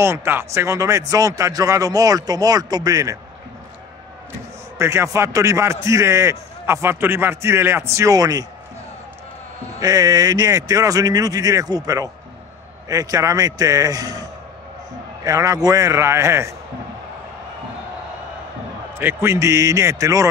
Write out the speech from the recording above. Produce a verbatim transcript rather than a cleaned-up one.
Zonta, secondo me Zonta ha giocato molto molto bene, perché ha fatto ripartire, ha fatto ripartire le azioni. E niente, ora sono i minuti di recupero e chiaramente è una guerra, eh. E quindi niente, loro.